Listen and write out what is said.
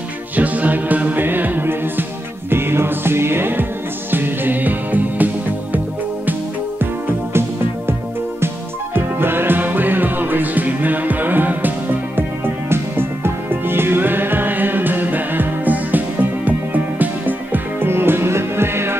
Just like my memories belongs to yesterday. But I will always remember you and I and the bands when they played.